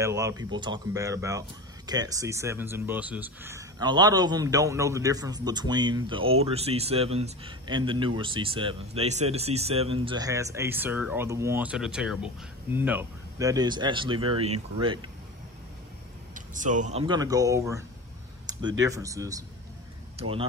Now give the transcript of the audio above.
A lot of people talking bad about Cat C7s and buses. And a lot of them don't know the difference between the older C7s and the newer C7s. They said the C7s that has ACERT are the ones that are terrible. No, that is actually very incorrect. So I'm gonna go over the differences. Well, not